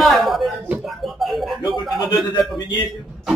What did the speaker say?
Jogo continua 2-0 pro Vinícius.